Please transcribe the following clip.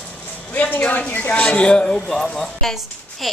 We have to go in here, guys. Chia Obama. Guys, hey.